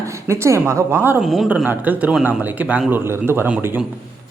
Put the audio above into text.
நிச்சயமாக வாரம் 3 நாட்கள் திருவண்ணாமலைக்கு பெங்களூர்லேருந்து வர முடியும்.